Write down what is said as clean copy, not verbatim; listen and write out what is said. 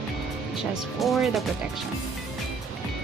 Just for the protection.